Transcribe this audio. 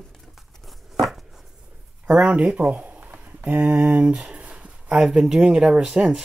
Around April, and I've been doing it ever since.